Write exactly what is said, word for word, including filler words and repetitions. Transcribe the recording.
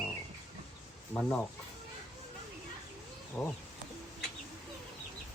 Manok. Oh.